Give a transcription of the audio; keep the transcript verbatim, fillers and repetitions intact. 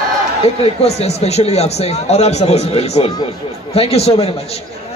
एक रिक्वेस्ट है स्पेशली आपसे और आप सबसे। बिल्कुल। Thank you so very much.